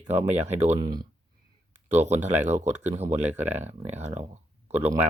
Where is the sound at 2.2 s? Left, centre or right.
Right.